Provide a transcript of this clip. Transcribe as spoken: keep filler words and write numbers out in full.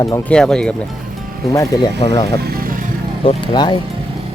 หนองแค่ไปครับเนี่ย ถึงมาจะเรียกพ่อแม่พี่น้องครับ รถหลาย